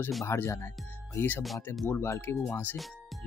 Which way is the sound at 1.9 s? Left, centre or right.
Left.